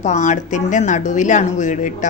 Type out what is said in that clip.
പാടത്തിന്റെ നടുവിലാണ് വീട് കേട്ടോ.